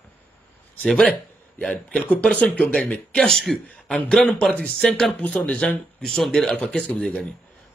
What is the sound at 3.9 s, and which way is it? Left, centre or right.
Speech, left.